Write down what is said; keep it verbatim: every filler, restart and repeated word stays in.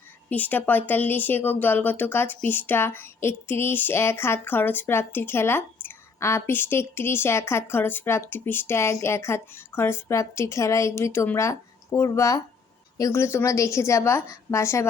পৃষ্ঠা পঁয়তাল্লিশ একক দলগত কাজ, পৃষ্ঠা একত্রিশ এক হাত খরচ প্রাপ্তির খেলা, পৃষ্ঠা একত্রিশ এক হাত খরচ প্রাপ্তি, পৃষ্ঠা এক এক হাত খরচ প্রাপ্তির খেলা। এগুলি তোমরা করবা, এগুলো তোমরা দেখে যাবা বাসায়।